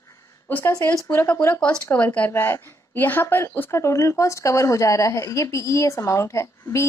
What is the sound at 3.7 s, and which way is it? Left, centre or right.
Speech, left.